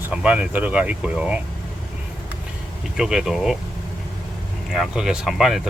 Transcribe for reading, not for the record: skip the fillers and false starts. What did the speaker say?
3반이 들어가 있고요. 이쪽에도 양극에 3반이.